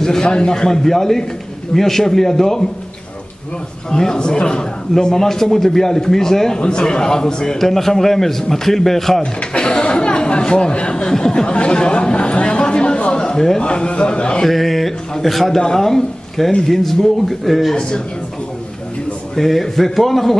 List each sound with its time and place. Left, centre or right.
0.0 s a man's voice: centre
3.9 s a man's voice: centre
7.5 s a man's voice: centre
9.2 s a man's voice: left
14.4 s a man's voice: centre
17.7 s a man's voice: left
19.3 s speech: centre